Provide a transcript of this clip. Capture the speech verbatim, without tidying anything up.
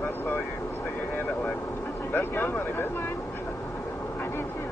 I saw you stick your hand out like, that's my money, bitch. That's mine. I did too.